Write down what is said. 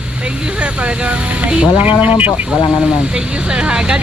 Thank you, sir. Talagang Wala nga naman po, wala nga naman. Thank you, sir. Ha. God.